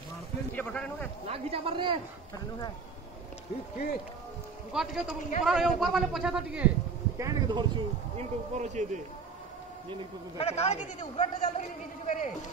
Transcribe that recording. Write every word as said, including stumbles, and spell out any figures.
ଏଇଟା ବଡ଼ଟା ନୁହେଁ। ନା ଘିଚା ପାର ରେ। ନୁହେଁ। ଠିକ ଠିକ। ଟିକେ ତ ଉପର ଉପର ବାଲେ ପଛା ତ ଟିକେ। କାଁ ଟିକେ ଧରଛୁ? ଇନ ତ ଉପର ଅଛି ଦେ। ଯେନ୍। ଆରେ କାଣା କି ଦିଦି ଉପରଟା ଜାଲ ଧରିକି ଘିଚୁଛୁ ରେ?